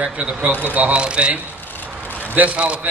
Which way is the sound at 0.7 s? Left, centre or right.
Right.